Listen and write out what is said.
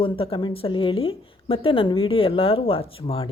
ಅಂತ ಕಮೆಂಟ್ಸಲ್ಲಿ ಹೇಳಿ. ಮತ್ತು ನನ್ನ ವೀಡಿಯೋ ಎಲ್ಲರೂ ವಾಚ್ ಮಾಡಿ.